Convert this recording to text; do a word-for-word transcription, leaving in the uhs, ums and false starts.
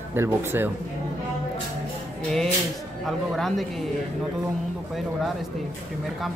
Del boxeo? Es algo grande que no todo el mundo puede lograr, este primer campeonato.